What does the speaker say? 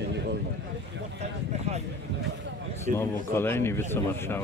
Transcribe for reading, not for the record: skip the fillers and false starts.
Znowu kolejny wicemarszałek.